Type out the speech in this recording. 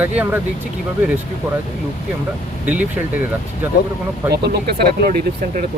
আগে আমরা দেখছি কিভাবে রেস্কিউ করা যায়, লোককে আমরা রিলিফ শেল্টারে রাখছি যাতে করে কোনো ক্ষয়ক্ষতি। কত লোককে স্যার এখনো রিলিফ সেন্টারে?